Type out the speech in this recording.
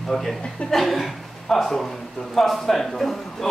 Okay. First time.